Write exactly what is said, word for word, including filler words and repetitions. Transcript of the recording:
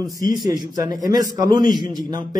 C C juk zane M S colony jun jik nang।